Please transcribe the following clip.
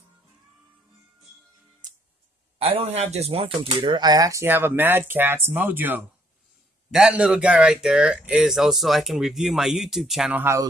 I don't have just one computer. I actually have a Madcatz Mojo. That little guy right there is also, I can review my YouTube channel, how it